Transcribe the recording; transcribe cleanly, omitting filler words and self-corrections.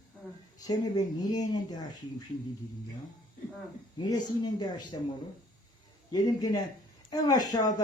Seni ben nereyle değişeyim şimdi dedim ya. Neresiyle değişsem olur? Dedim ki ne? En aşağıda.